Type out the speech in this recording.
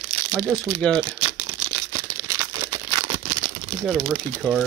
I guess we got a rookie card.